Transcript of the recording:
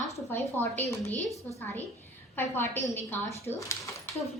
Cost 540 ఉంది. So sorry, 540 ఉంది cost. 2.